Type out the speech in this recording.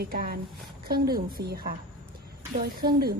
การเครื่องดื่มฟรีค่ะ โดยเครื่องดื่ม